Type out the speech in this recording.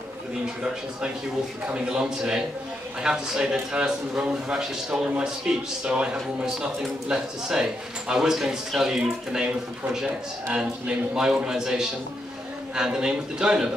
For the introductions. Thank you all for coming along today. I have to say that Taras and Roman have actually stolen my speech, so I have almost nothing left to say. I was going to tell you the name of the project and the name of my organization and the name of the donor, but